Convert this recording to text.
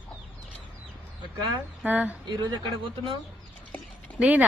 అక్క, ఈ రోజు ఎక్కడ పోతున్నావు? నేనా?